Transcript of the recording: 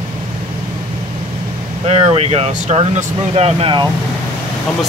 There we go, starting to smooth out now. I'm gonna